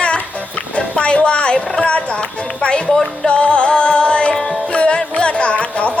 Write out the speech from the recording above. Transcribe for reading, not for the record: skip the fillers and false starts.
จะไปไหว้พระจากขึ้นไปบนดอย เพื่อนเพื่อนต่างก็